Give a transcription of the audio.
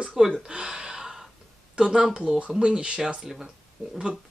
Происходит, то нам плохо, мы несчастливы. Вот.